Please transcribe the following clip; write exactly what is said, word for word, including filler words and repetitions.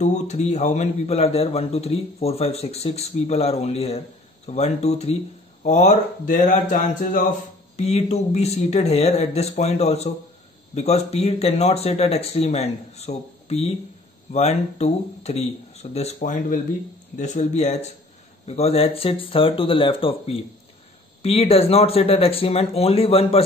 two, three. How many people are there? one, two, three, four, five, six. six people are only here. So one, two, three. Or there are chances of P to be seated here at this point also, because P cannot sit at extreme end. So P one, two, three. So this point will be, this will be H, because H sits third to the left of P. P does not sit at extreme end. Only one person.